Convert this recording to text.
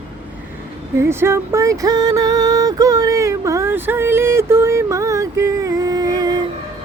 পেশাব পায়খানা করে ভাসাইলি তুই মাকে।